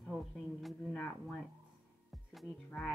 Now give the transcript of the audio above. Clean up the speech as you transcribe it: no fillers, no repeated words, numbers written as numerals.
Whole thing, you do not want to be dry.